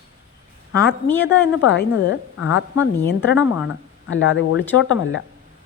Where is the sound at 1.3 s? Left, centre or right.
Left.